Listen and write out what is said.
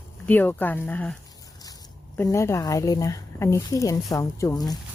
เดียวกันนะคะ เป็นหลายๆเลยนะ อันนี้ที่เห็นสองจุ่มนะ